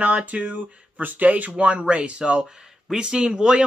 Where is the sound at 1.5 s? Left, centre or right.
Right.